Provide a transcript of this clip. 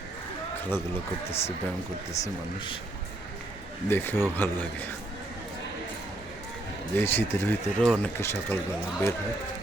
খেলাধুলা করতেছে, ব্যায়াম করতেছে মানুষ, দেখেও ভালো লাগে। যে শীতের ভিতরেও অনেকে সকালবেলা বের হয়।